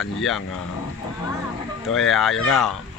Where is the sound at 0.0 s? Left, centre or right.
Centre.